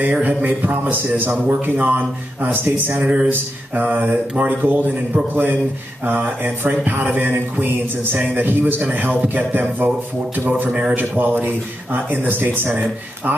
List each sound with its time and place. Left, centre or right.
0.0 s a man's voice: right
10.7 s a man's voice: right
11.0 s a man's voice: right